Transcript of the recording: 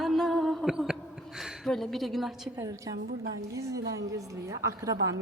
No. Böyle biri günah çıkarırken buradan gizliden gizliye akrabam.